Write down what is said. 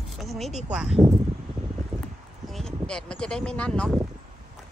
ไปทางนี้ดีกว่า ทางนี้แดดมันจะได้ไม่นั่นเนาะ